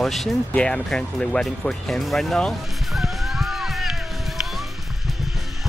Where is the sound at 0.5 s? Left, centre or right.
Centre.